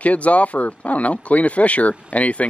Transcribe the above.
Kids off or, I don't know, clean a fish or anything.